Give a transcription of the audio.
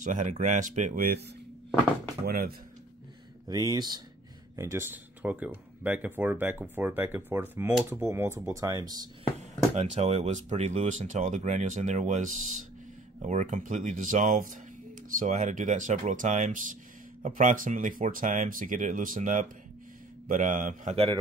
So I had to grasp it with one of these and just torque it back and forth, back and forth, back and forth, multiple, multiple times until it was pretty loose, until all the granules in there were completely dissolved. So I had to do that several times, approximately 4 times, to get it loosened up. But I got it.